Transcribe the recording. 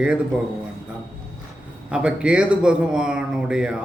கேது பகவான் தான். அப்போ கேது பகவானுடைய